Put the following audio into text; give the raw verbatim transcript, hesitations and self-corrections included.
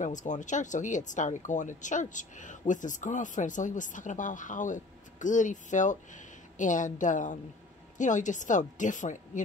Was going to church. So he had started going to church with his girlfriend. So he was talking about how good he felt. And, um, you know, he just felt different, you